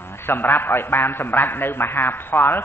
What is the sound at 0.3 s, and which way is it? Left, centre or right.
A man's voice, left.